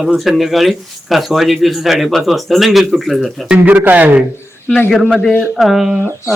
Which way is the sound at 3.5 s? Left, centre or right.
Right.